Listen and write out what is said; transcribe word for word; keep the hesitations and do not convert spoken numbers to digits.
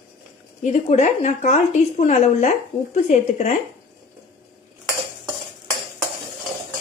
இது கூட நான் கால் டீஸ்பூன் அளவுள்ள உப்பு சேர்த்துக்கிறேன்.